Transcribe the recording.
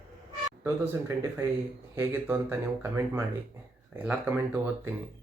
2025 ಹೇಗಿತ್ತು ಅಂತ ನೀವು ಕಮೆಂಟ್ ಮಾಡಿ. ಎಲ್ಲರ ಕಮೆಂಟು ಓದ್ತೀನಿ.